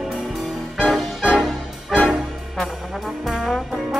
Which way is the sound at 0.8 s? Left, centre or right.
Centre.